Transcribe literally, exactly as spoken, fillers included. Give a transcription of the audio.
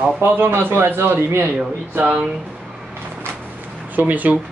好，包装拿出来之后，里面有一张说明书。